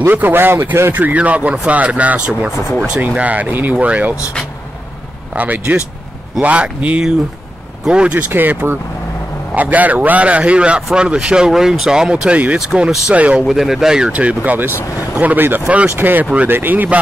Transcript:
Look around the country, you're not going to find a nicer one for $14,900 anywhere else. I mean, just like new, gorgeous camper. I've got it right out here out front of the showroom, so I'm going to tell you, it's going to sell within a day or two because it's going to be the first camper that anybody